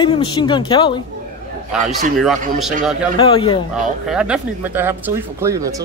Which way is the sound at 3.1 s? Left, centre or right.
Centre.